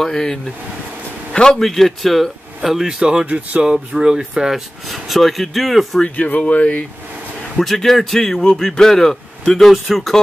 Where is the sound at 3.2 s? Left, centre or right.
Right.